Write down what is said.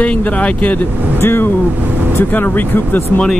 Thing that I could do to kind of recoup this money.